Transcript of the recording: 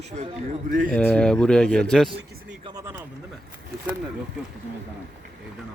Buraya geleceğiz. Bu ikisini yıkamadan aldın değil mi? Yok yok, bizim evden aldım. Evden.